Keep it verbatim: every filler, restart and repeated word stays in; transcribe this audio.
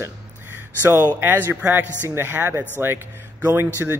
So as you're practicing the habits like going to the